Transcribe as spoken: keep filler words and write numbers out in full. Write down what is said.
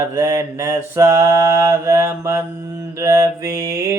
சார மந்திர.